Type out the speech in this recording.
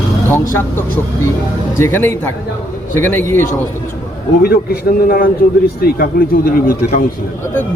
ধ্বংসাত্মক শক্তি যেখানেই থাকবে সেখানে গিয়ে এই সমস্ত কিছু করবে। অভিযোগ কৃষ্ণেন্দু নারায়ণ চৌধুরীর স্ত্রী কাকলি চৌধুরীর বিরুদ্ধে কাউন্সিলর। অর্থাৎ।